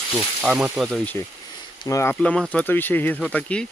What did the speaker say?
तो हा महत्त्वाचा विषय. आपला महत्त्वाचा विषय हेच होता की.